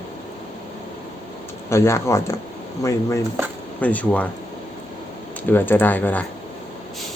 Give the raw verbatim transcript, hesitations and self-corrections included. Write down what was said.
ระยะก็อาจจะไม่ไม่ไม่ชัวร์ หรืออาจจะได้ก็ได้